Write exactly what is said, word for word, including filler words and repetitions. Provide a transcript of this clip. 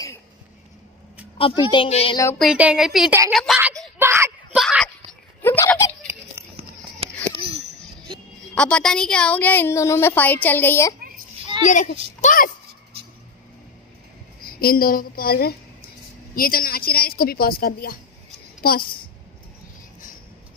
अब पीटेंगे ये लोग, पीटेंगे पीटेंगे, भाग भाग भाग। अब पता नहीं क्या हो गया, इन दोनों में फाइट चल गई है। ये देखो पॉज, इन दोनों को पॉज है। ये तो नाच ही रहा है, इसको भी पॉज कर दिया, पॉज।